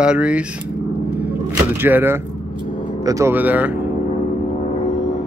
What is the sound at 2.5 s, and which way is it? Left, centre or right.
Vehicle, centre.